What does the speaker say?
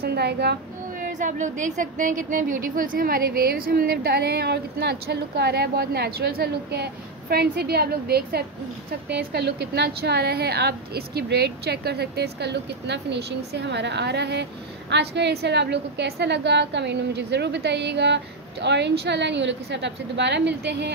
पसंद आएगा। तो व्यूअर्स, आप लोग देख सकते हैं कितने ब्यूटीफुल से हमारे वेव्स हमने डाले हैं और कितना अच्छा लुक आ रहा है, बहुत नेचुरल सा लुक है। फ्रंट से भी आप लोग देख सकते हैं इसका लुक कितना अच्छा आ रहा है। आप इसकी ब्रेड चेक कर सकते हैं, इसका लुक कितना फिनिशिंग से हमारा आ रहा है। आज का हेयर स्टाइल आप लोग को कैसा लगा कमेंट में मुझे ज़रूर बताइएगा और इंशाल्लाह न्यू लुक के साथ आपसे दोबारा मिलते हैं।